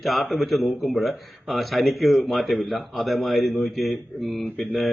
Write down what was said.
Chart വെച്ച് നോക്കുമ്പോൾ ശനിക്ക് മാറ്റമില്ല. അതേമാതിരി നോക്കി പിന്നെ.